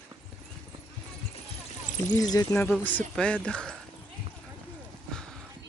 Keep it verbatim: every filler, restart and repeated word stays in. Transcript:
Їздять на велосипедах.